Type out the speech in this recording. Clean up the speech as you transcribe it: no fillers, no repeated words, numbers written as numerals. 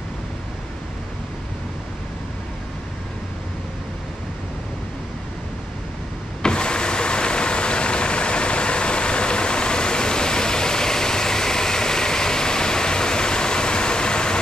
(no speech)